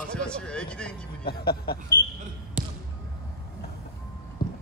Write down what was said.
제가 지금 애기 된 기분이에요.